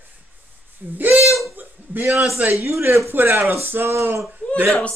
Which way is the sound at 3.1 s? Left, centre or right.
Right.